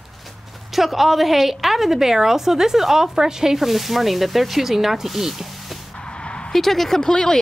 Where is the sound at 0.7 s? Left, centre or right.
Centre.